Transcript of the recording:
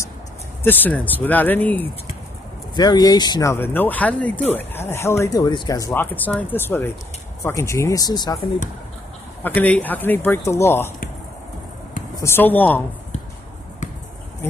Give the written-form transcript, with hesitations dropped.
Dissonance, without any variation of it. No, how do they do it? How the hell do they do it? These guys rocket scientists? What are they, fucking geniuses? How can they break the law for so long and